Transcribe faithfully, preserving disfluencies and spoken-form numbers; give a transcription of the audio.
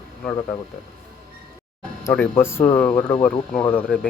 ನೋಡಬೇಕಾಗುತ್ತೆ. ನೋಡಿ, ಬಸ್ಸು ಹೊರಡುವ ರೂಟ್ ನೋಡೋದಾದರೆ.